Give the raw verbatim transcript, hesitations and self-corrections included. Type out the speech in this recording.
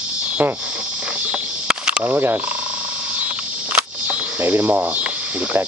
Hmm. Son of a gun. Maybe tomorrow. We'll get back.